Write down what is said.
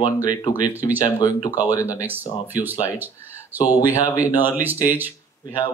1, grade 2, grade 3, which I'm going to cover in the next few slides. So we have in early stage, we have